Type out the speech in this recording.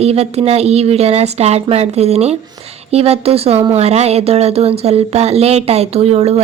ಇವತ್ತಿನ ಈ ವಿಡಿಯೋನ ಸ್ಟಾರ್ಟ್ ಮಾಡ್ತಿದ್ದೀನಿ. ಇವತ್ತು ಸೋಮವಾರ, ಎದ್ದೊಳೋದು ಒಂದು ಸ್ವಲ್ಪ ಲೇಟ್ ಆಯಿತು. 7:30.